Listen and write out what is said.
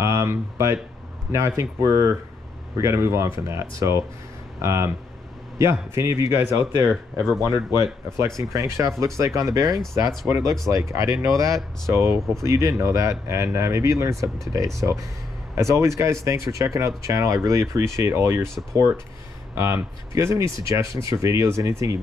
But now I think we got to move on from that. So yeah, if any of you guys out there ever wondered what a flexing crankshaft looks like on the bearings, that's what it looks like. I didn't know that, so hopefully you didn't know that, and maybe you learned something today. So as always, guys, thanks for checking out the channel. I really appreciate all your support. If you guys have any suggestions for videos, anything you